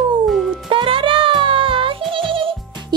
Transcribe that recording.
Tarara!